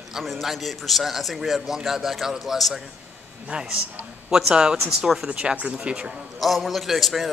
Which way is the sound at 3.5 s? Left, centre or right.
Centre.